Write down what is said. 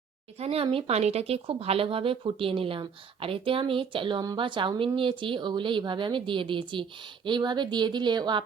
এখানে আমি পানিটাকে খুব ভালোভাবে ফুটিয়ে নিলাম। আর এতে আমি লম্বা চাউমিন নিয়েছি, ওগুলো এইভাবে আমি দিয়ে দিয়েছি। এইভাবে দিয়ে দিলে ও।